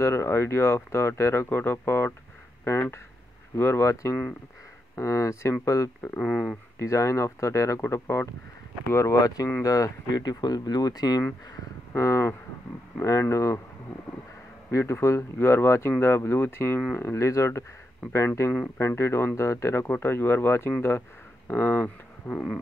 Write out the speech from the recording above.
Idea of the terracotta pot paint. You are watching simple design of the terracotta pot. You are watching the beautiful blue theme and beautiful. You are watching the blue theme lizard painting painted on the terracotta. You are watching the